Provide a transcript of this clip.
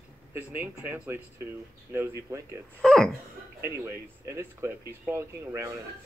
His name translates to Nosy Blankets. Anyways, in this clip, he's frolicking around in